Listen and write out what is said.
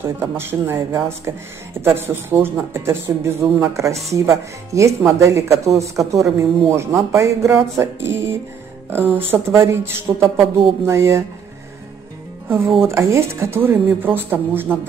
Это машинная вязка, это все сложно, это все безумно красиво. Есть модели, с которыми можно поиграться и сотворить что-то подобное. Вот. А есть, которыми просто можно